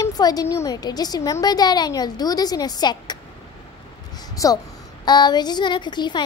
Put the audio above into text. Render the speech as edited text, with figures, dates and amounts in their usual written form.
For the numerator. Just remember that and you'll do this in a sec. So we're just going to quickly find